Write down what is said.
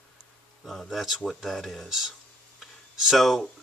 That's what that is. So.